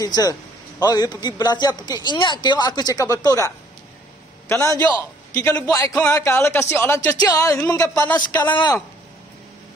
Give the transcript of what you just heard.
Oh, you pergi belajar, pergi ingat tengok aku cakap betul tak? Kerana yuk, kita lu buat aircon ah, kalau kasih orang cecek ah, ini mungkin panas sekarang ah.